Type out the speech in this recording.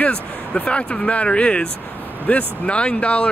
Because the fact of the matter is, this $9